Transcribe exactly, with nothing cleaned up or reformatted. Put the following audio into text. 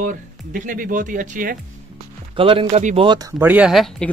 और दिखने भी बहुत ही अच्छी है, कलर इनका भी बहुत बढ़िया है। एक।